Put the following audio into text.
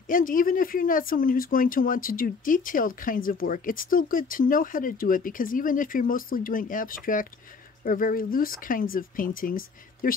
And even if you're not someone who's going to want to do detailed kinds of work, it's still good to know how to do it, because even if you're mostly doing abstract or very loose kinds of paintings, there's